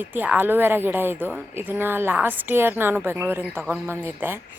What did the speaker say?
ರೀತಿ ಆಲೋವೆರಾ ಗಿಡ ಇದು. ಇದನ್ನು ಲಾಸ್ಟ್ ಇಯರ್ ನಾನು ಬೆಂಗಳೂರಿಂದ ತೊಗೊಂಡು ಬಂದಿದ್ದೆ.